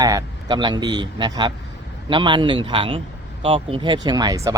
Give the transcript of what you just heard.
8กำลังดีนะครับ น้ำมัน 1 ถังก็กรุงเทพเชียงใหม่ส